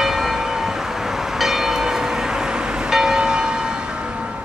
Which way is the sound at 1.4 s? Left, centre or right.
Centre.